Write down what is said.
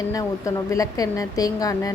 எண்ணெய் ஊற்றணும். விளக்கெண்ணெய், தேங்காய் எண்ணெய்.